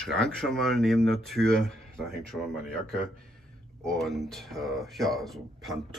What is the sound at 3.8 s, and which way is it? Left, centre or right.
Speech, centre.